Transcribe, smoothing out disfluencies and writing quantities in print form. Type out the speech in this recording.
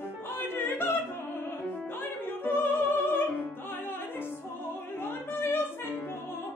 Dai gigante, dai mio cor, dai la di sol, l'alma io sento.